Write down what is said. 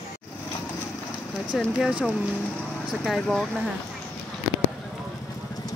ขอเชิญเที่ยวชมสกายวอล์กนะคะ